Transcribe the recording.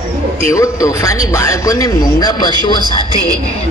તેઓ તોફાની બાળકોને મૂંગા પશુઓ સાથે.